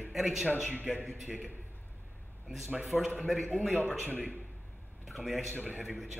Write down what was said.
Any chance you get, you take it. And this is my first and maybe only opportunity to become the ICW Heavyweight Champion.